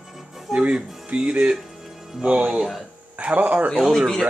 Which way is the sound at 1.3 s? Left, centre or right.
Right.